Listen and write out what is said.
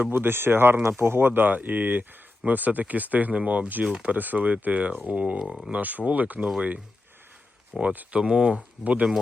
Буде ще гарна погода, і ми все-таки встигнемо бджіл переселити у наш вулик новий. От, тому будемо.